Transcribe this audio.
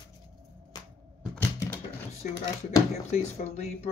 See what else we got here, please, for Libra.